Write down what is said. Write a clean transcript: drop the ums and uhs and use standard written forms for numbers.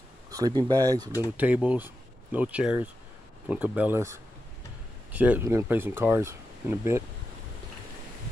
Sleeping bags, little tables, no chairs from Cabela's. Chips, we're gonna play some cards in a bit.